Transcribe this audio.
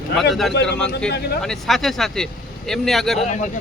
મતદાન ક્રમાંક છે અને સાથે સાથે એમને અગર.